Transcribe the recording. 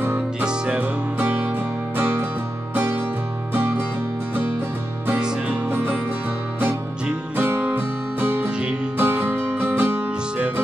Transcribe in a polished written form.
D7, D7, G, G, G7.